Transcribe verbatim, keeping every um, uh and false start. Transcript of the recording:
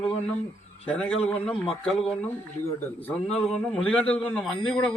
కొన్నాం, శనగలు కొన్నాం, మక్కలు కొన్నాం, జొన్నలు కొన్నాం, ఉల్లిగడ్డలు కొన్నాం, అన్నీ కూడా.